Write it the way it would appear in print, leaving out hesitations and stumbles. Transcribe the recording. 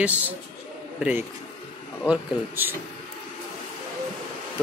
Break और clutch.